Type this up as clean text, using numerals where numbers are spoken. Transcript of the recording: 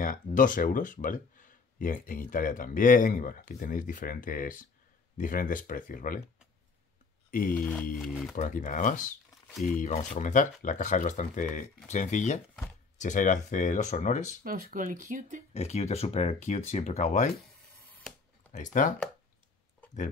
2 euros, ¿vale? Y en Italia también. Y bueno, aquí tenéis diferentes precios, ¿vale? Y por aquí nada más. Y vamos a comenzar. La caja es bastante sencilla. Cheshire hace los honores. Vamos con el cute. El cute es super cute, siempre kawaii. Ahí está. Del